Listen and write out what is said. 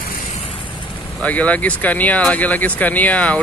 Lagi-lagi Scania, lagi-lagi Scania.